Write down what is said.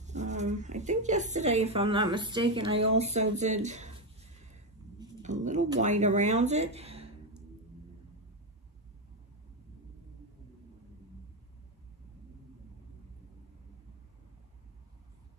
I think yesterday, if I'm not mistaken, I also did a little white around it.